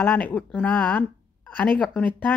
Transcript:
Ay u cunaan. Aniga cunitaan.